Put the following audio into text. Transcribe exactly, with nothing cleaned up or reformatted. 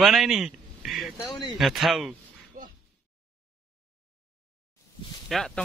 Mana ini? Nggak tahu nih. Nggak tahu. Ya, teman.